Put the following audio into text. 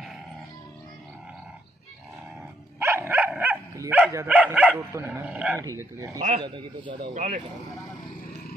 Clarity ज़्यादा करने की जरूरत तो नहीं ना, इतनी ठीक है। क्लियरिटी से ज़्यादा की तो ज़्यादा हो।